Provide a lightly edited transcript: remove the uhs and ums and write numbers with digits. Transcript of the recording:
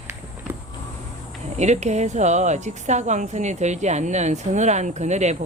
이렇게 해서 직사광선이 들지 않는 서늘한 그늘에.